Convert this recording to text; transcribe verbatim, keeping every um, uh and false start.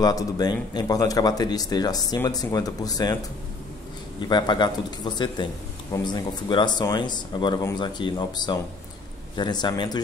Olá, tudo bem? É importante que a bateria esteja acima de cinquenta por cento e vai apagar tudo que você tem. Vamos em configurações, agora vamos aqui na opção gerenciamento.